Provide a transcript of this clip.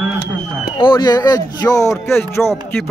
और ये एज और कैच ड्रॉप।